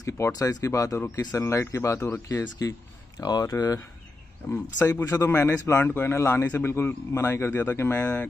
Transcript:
इसकी pot size की बात हो रखी है, सनलाइट की बात हो रखी है इसकी। और सही पूछो तो मैंने इस प्लांट को है ना लाने से बिल्कुल मना ही कर दिया था कि मैं।